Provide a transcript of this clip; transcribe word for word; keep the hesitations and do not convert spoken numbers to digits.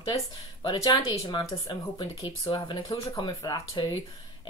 But a giant Asia mantis I'm hoping to keep, so I have an enclosure coming for that too.